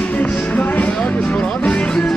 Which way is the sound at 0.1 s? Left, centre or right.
Left.